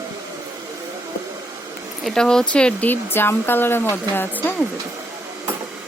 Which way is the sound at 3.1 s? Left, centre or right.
Left.